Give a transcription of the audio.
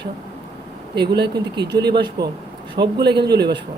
এগুলো কিন্তু কি জলীয় বাষ্প, সবগুলো কিন্তু জলীয় বাষ্প।